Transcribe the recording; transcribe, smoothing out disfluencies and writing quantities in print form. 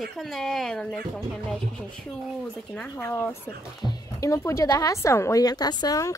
Canela, né, que é um remédio que a gente usa aqui na roça. E não podia dar ração. Orientação.